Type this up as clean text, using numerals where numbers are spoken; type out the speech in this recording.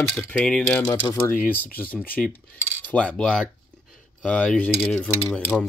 Comes to painting them, I prefer to use just some cheap flat black. I usually get it from like Home